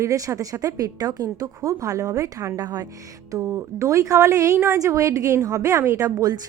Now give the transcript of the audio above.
শরীরের সাথে সাথে পেটটাও কিন্তু খুব ভালোভাবে ঠান্ডা হয়। তো দই খাওয়ালে এই নয় যে ওয়েট গেইন হবে, আমি এটা বলছি।